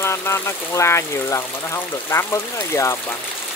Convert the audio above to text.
Nó cũng la nhiều lần mà nó không được đáp ứng. Giờ bạn.